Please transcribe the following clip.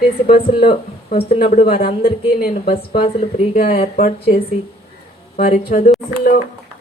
RTC బస్సుల్లో వస్తున్నప్పుడు వారందరికీ నేను బస్ పాసులు ఫ్రీగా ఏర్పాటు చేసి వారి చదువుల్లో.